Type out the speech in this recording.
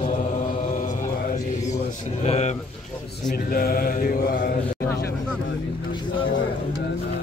الله عليه وسلم. بسم الله وعلى.